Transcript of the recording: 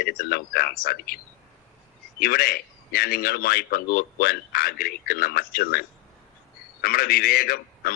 ചരിത്രത്തിൽ നമുക്ക് കാണാൻ സാധിക്കും. ഇവിടെ ഞാൻ നിങ്ങളുമായി പങ്കുവെക്കുവാൻ ആഗ്രഹിക്കുന്ന മറ്റൊന്ന്, നമ്മുടെ വിവേകം.